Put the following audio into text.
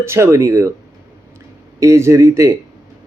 બની ગયો. એ જ રીતે.